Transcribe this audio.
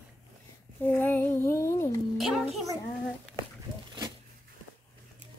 Laying Come on, Cameron.